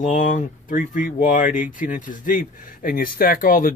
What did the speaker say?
Long, 3 feet wide, 18 inches deep, and you stack all the